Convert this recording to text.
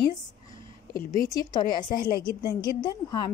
البيتي بطريقة سهلة جدا جدا. وهعمل.